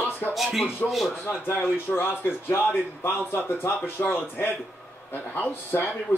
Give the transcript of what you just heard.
Asuka off her shoulders. I'm not entirely sure Asuka's jaw didn't bounce off the top of Charlotte's head. And how savvy was